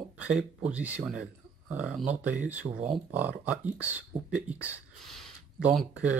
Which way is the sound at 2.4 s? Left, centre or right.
Right.